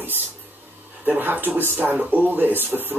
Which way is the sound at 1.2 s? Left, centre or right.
Right.